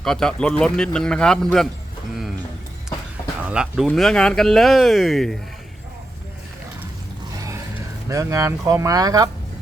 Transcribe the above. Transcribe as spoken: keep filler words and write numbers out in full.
ก็จะล้นๆนิดนึงนะครับเพื่อนๆอืม เอาละดูเนื้องานกันเลย เนื้องานคอม้าครับ